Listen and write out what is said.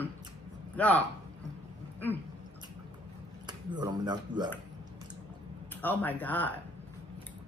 No. Girl, I'm gonna knock you out. Oh my God.